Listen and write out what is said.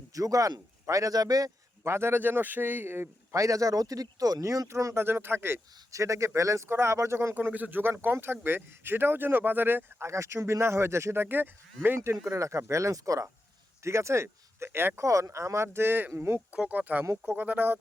যোগান বাইরে যাবে, বাজারে যেন সেই বাইরে যাওয়ার অতিরিক্ত নিয়ন্ত্রণটা যেন থাকে, সেটাকে ব্যালেন্স করা। আবার যখন কোনো কিছু যোগান কম থাকবে, সেটাও যেন বাজারে আকাশচুম্বী না হয়ে যায়, সেটাকে মেনটেন করে রাখা, ব্যালেন্স করা, ঠিক আছে? তো এখন আমার যে মুখ্য কথাটা।